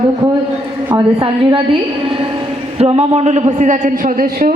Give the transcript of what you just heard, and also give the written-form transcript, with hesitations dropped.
অধ্যক্ষ আমাদের সঞ্জুরাদি, রমা মণ্ডল উপস্থিত আছেন সদস্য।